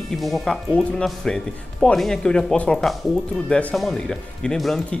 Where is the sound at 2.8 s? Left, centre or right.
Centre.